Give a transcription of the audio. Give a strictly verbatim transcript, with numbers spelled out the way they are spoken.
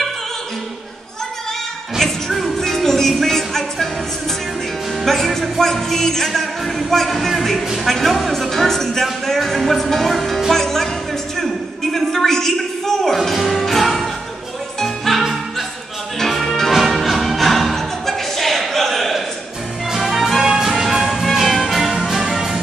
It's true, please believe me, I tell you sincerely. My ears are quite keen and I heard him quite clearly. I know there's a person down there, and what's more, quite likely there's two, even three, even four. Ha, laughed the boys. Ha, laughed the mothers. Ha, ha, ha, laughed the Wickersham Brothers.